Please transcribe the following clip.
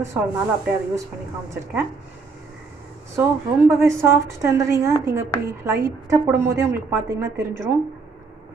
So அதனால் அப்படியே அதை யூஸ் பண்ணி காமிச்சிருக்கேன். ஸோ ரொம்பவே சாஃப்ட் டெண்டரிங்க. நீங்கள் இப்படி லைட்டாக போடும்போதே உங்களுக்கு பார்த்தீங்கன்னா தெரிஞ்சிடும்.